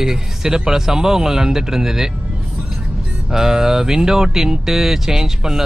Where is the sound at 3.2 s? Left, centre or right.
Centre.